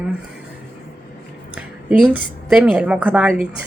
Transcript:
Linç demeyelim, o kadar linç.